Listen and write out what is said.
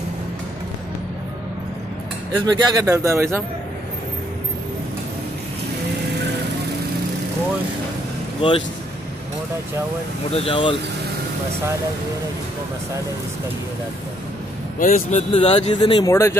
इसमें क्या क्या डलता है भाई साहब? गोश्त, मोटा चावल, मोटा चावल, मसाला जो है ना, जितना मसाला है उसका ये डालता है भाई। इसमें इतनी ज़्यादा चीज़ें नहीं, मोटा।